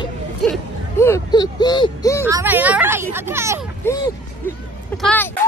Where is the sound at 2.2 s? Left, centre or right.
Centre.